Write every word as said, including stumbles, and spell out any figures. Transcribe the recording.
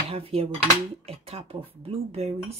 I have here with me a cup of blueberries.